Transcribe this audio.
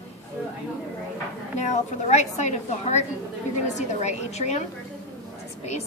Now for the right side of the heart, you're going to see the right atrium, space.